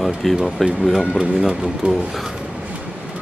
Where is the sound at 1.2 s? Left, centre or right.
Centre.